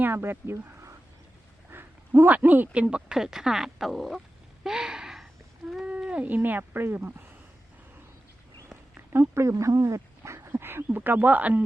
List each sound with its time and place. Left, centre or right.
0.0 s speech: right; by 4.2 s centre
4.6 s a sound: centre
5.8 s speech: centre
9.0 s speech: right